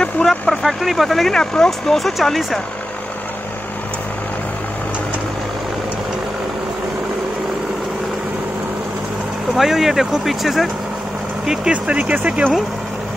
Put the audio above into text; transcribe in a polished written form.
पूरा परफेक्ट नहीं पता, लेकिन अप्रोक्स 240 है। तो भाइयों ये देखो पीछे से कि किस तरीके से गेहूं।